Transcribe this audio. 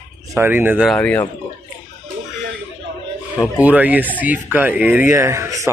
सारी नज़र आ रही है आपको। और पूरा ये सीफ का एरिया है।